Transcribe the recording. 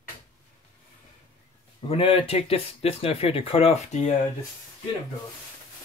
We're going to take this knife here to cut off the skin of those.